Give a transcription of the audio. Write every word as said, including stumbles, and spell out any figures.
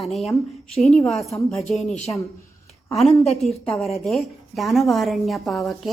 ತನಯಂ Srinivasam ಭಜೇನಿಶಂ. ಆನಂದತೀರ್ಥವರದೆ ದಾನವಾರಣ್ಯ ಪಾವಕೆ.